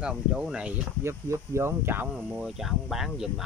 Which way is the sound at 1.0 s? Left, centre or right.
Right.